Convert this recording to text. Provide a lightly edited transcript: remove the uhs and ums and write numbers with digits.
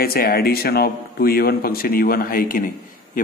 Addition of two even function even आहे की नाही.